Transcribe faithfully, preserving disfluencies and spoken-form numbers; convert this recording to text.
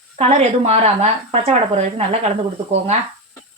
Colour எதுவும் மாறாமல் பச்சை வாடை போகிற வரைக்கும் நல்லா கலந்து கொடுத்துக்கோங்க.